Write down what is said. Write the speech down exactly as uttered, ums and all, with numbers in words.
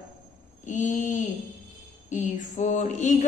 E. E for eagle.